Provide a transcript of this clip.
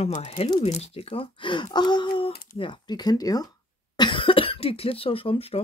Nochmal Halloween-Sticker. Ah, ja, die kennt ihr. Die Glitzer-Schaumstoff.